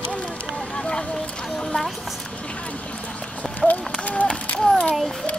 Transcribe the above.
今ここに行きます。公園。